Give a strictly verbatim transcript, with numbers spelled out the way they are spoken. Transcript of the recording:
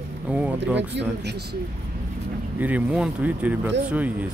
О, да, кстати. Часы. И ремонт, видите, ребят, Да. все есть.